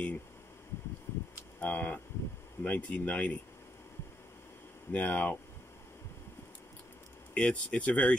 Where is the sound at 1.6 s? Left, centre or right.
Left.